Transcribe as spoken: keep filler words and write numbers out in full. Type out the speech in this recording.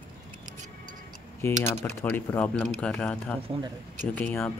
ये यहाँ पर थोड़ी प्रॉब्लम कर रहा था क्योंकि यहाँ।